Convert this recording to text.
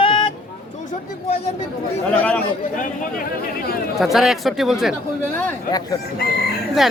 চাচারা 61 বলছেন? 61। দেন।